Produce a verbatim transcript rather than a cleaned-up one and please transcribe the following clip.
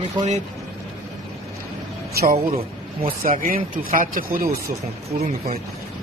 می‌کنید، چاقو رو مستقیم تو خط خود استخون فرو می‌کنید.